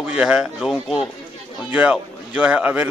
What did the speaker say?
जो है लोगों को जो है अवेयर।